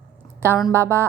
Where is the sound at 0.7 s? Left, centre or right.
Right.